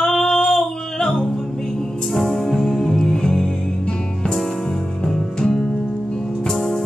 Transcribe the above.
All over me.